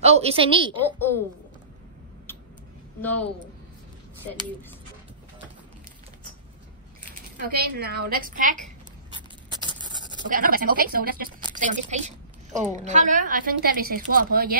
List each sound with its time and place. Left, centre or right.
0.0 s a woman's voice: right
2.3 s a sound: centre
3.0 s speech: centre
7.3 s speech: right
10.3 s a woman's voice: right